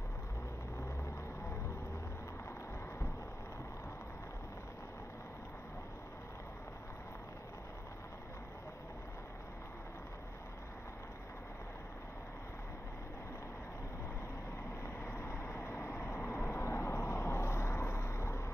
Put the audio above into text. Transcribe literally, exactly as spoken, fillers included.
(no speech)